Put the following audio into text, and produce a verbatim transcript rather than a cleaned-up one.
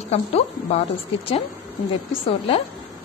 Welcome to Paru's kitchen. இந்த எபிசோடில்